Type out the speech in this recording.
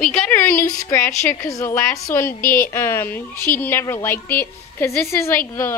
We got her a new scratcher because the last one didn't, she never liked it. Because this is like the